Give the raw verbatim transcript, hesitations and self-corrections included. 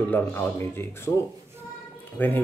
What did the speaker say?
To learn our music. So when he